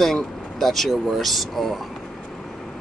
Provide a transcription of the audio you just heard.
Think that you're worse off.